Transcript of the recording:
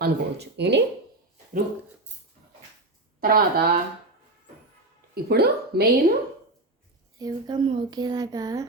అనుకోవచ్చు. ఇది తర్వాత ఇప్పుడు మెయిన్ లేవుగా ఒకేలాగా.